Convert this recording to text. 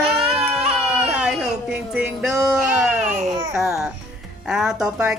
ทายถูกจริงๆด้วยค่ะ ต่อไป